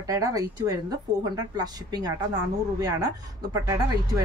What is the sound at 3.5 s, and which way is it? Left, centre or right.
Speech, centre.